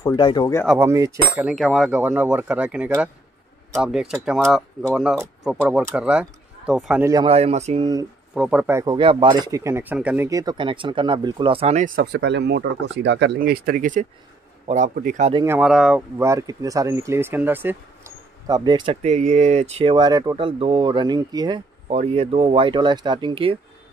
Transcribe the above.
Full tight हो गया। अब हम ये चेक करें कि हमारा गवर्नर वर्क कर रहा है कि नहीं कर रहा। तो आप देख सकते हैं हमारा governor proper work कर रहा है। तो फाइनली हमारा ये machine proper pack हो गया। अब बारिश की कनेक्शन करने की, तो कनेक्शन करना बिल्कुल आसान है। सबसे पहले मोटर को सीधा कर लेंगे इस तरीके से और आपको दिखा देंगे हमारा वायर कितने सारे निकले इसके अंदर से। तो आप देख सकते हैं ये 6 वायर है टोटल, 2 रनिंग की है और ये 2 वाइट वाला स्टार्टिंग की है।